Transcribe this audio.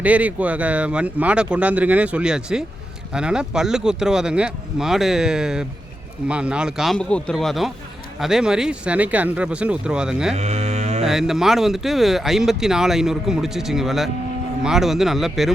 டேரி மாடை கொண்டாந்துருங்கன்னே சொல்லியாச்சு. அதனால் பல்லுக்கு உத்தரவாதங்க. மாடு 4 காம்புக்கு உத்தரவாதம். அதே மாதிரி செனைக்கு 100% உத்தரவாதங்க. இந்த மாடு வந்துட்டு 54,500க்கு முடிச்சிச்சுங்க விலை. மாடு வந்து நல்லா பெரும்.